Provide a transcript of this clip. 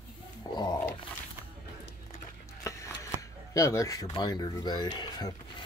Oh. Got an extra binder today. I